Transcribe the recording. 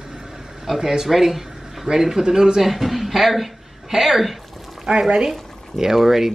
Okay, it's ready. Ready to put the noodles in. Harry, Harry. All right, ready? Yeah, we're ready.